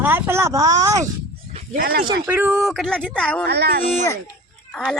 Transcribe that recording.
ભાઈ, પેલા ભાઈ વેકેશન પડ્યું, કેટલા જીતા આવ્યો નથી. હાલ.